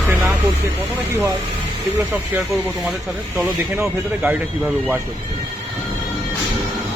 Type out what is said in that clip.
না করছে, কতটা কি হয়, সেগুলো সব শেয়ার করবো তোমাদের সাথে। চলো দেখে নাও ভেতরে গাড়িটা কীভাবে ওয়াশ হচ্ছে।